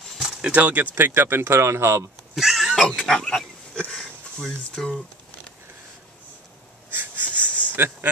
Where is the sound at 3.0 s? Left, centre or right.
Centre.